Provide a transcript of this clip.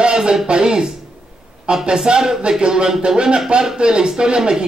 Del país, a pesar de que durante buena parte de la historia mexicana.